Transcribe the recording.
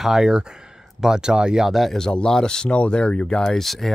Higher. But yeah, that is a lot of snow there, you guys.